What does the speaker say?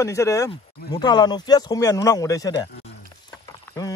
Nisa de, mutha la nuphiya somya nunang odai se de.